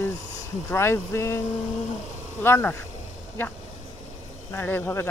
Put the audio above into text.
Driving learner, yeah, নাহলে এভাবে।